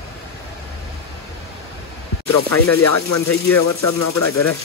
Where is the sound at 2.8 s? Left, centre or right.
Left.